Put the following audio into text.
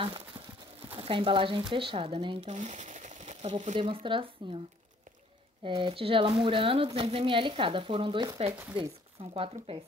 Tá com a embalagem fechada, né? Então, só vou poder mostrar assim, ó. Tigela Murano, 200 ml cada. Foram dois packs desses, são quatro peças.